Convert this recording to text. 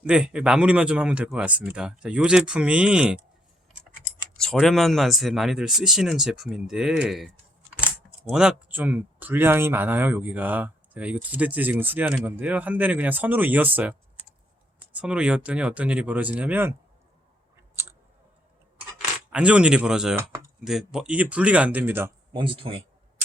네, 마무리만 좀 하면 될 것 같습니다. 자, 이 제품이 저렴한 맛에 많이들 쓰시는 제품인데 워낙 좀 불량이 많아요, 여기가. 제가 이거 두 대째 지금 수리하는 건데요. 한 대는 그냥 선으로 이었어요. 선으로 이었더니 어떤 일이 벌어지냐면 안 좋은 일이 벌어져요. 근데 뭐 이게 분리가 안 됩니다. 먼지통이.